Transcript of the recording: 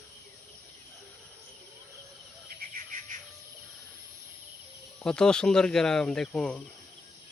কত সুন্দর গ্রাম দেখুন।